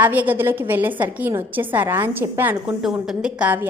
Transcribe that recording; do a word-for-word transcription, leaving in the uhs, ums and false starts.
కావ్య గదిలోకి వెళ్ళేసరికి ఈయన వచ్చేసారా అని చెప్పి అనుకుంటూ ఉంటుంది కావ్య.